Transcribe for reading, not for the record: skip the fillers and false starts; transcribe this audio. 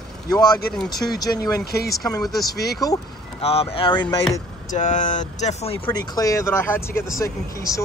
You are getting two genuine keys coming with this vehicle. Aaron made it definitely pretty clear that I had to get the second key.